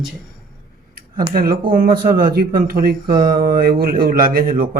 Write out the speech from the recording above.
છે? એટલે લોકોમાં સર હજી પણ થોડીક એવું લાગે છે લોકો.